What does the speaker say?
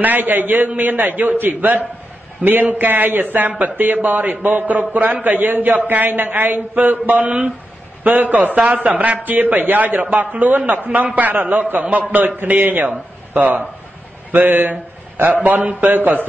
ណែកឲ្យយើងមានអាយុជីវិត មានកាយសម្បទាបរិបូរគ្រប់គ្រាន់ ក៏យើងយកកាយនឹងឯងធ្វើបុណ្យធ្វើកុសលសម្រាប់ជាប្រយោជន៍របស់ខ្លួននៅក្នុងបរលោកខាងមុខដូចគ្នាញោម។ បើធ្វើបុណ្យធ្វើកុស